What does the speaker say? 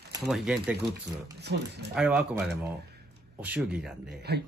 その日限定グッズ。そうですね。あれはあくまでもお祝儀なんで、はい。